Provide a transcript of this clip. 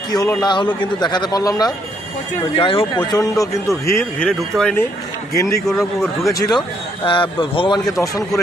কি হলো না হলো কিন্তু দেখাতে পারলাম না। তো যাই হোক, প্রচণ্ড কিন্তু ভিড়ে ঢুকতে পারিনি। গেন্ডি করে ঢুকেছিল, ভগবানকে দর্শন করে।